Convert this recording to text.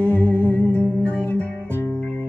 (no speech)